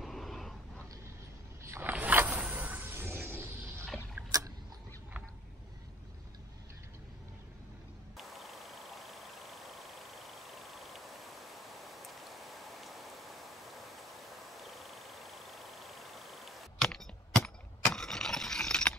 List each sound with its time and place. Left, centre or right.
0.0 s dog: centre
1.8 s a sound: right
2.4 s music: right
4.2 s rowboat: right
8.2 s vehicle: centre
13.9 s a sound: centre